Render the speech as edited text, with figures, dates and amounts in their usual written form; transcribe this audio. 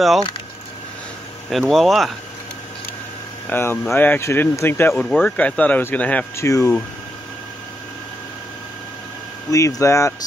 And voila. I actually didn't think that would work. I thought I was going to have to leave that.